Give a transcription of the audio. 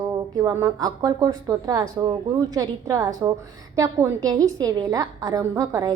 किंवा मग अक्कलकोट स्तोत्र असो, गुरुचरित्र असो, त्या कोणत्याही सेवेला आरंभ करायचा.